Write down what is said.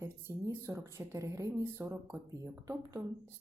В ціні 44 гривні 40 копійок, тобто.